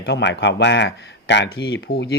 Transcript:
ก็หมายความว่าการที่ผู้ย